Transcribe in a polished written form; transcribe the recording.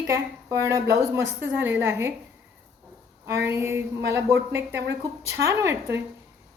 ठीक आहे, पण ब्लाऊज मस्त झालेला आहे आणि मला बोटनेक त्यामुळे खूप छान वाटतोय.